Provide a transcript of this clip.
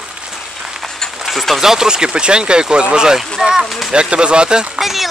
Щось там взяв трошки печенька якогось, бажай. Як тебе звати? Даніла.